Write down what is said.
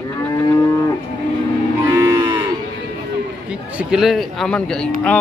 Sikile aman gak?